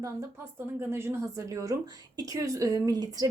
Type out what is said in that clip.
Da pastanın ganajını hazırlıyorum. 200 mililitre.